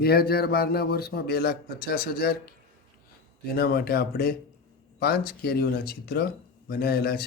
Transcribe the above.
2012ના વર્ષમાં 2,50,000. તો એના માટે આપણે પાંચ કેરીઓના ચિત્ર બનાવેલા છે.